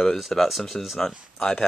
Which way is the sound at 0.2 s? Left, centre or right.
Centre.